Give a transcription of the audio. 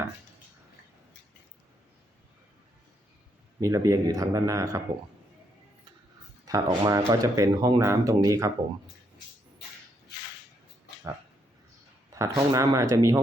มีระเบียงอยู่ทางด้านหน้าครับผม ถัดออกมาก็จะเป็นห้องน้ำตรงนี้ครับผม ถัดห้องน้ำมาจะมีห้อง